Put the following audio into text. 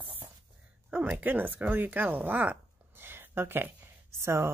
Oh my goodness, girl, you got a lot. Okay, so